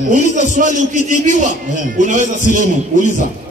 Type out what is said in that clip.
Uliza swali, ukijibiwa unaweza silimu. Uliza.